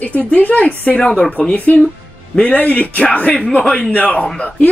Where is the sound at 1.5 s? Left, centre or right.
Left.